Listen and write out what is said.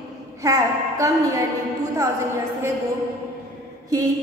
Have come nearly 2000 years ago. He